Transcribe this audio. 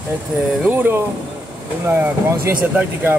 Duro, una conciencia táctica.